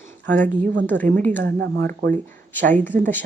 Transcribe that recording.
ಹಾಗಾಗಿ ಈ ಒಂದು ರೆಮಿಡಿಗಳನ್ನು ಮಾಡ್ಕೊಳ್ಳಿ. ಇದರಿಂದ.